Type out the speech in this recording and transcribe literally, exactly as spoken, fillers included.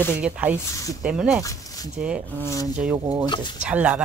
게 다 있기 때문에 이제, 어, 이제 요거 이제 잘 날아.